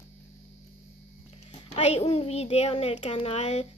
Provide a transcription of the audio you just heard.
Hay un video en el canal.